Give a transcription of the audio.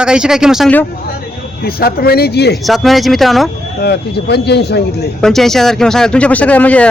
काका, हिची काय किंमत सांगली हो? ही 7 महिन्याची आहे. 7 महिन्याची मित्रांनो. हा, तिचे 85 सांगितले. 85,000 किंमत सांगाल. तुमच्या सगळ्या म्हणजे.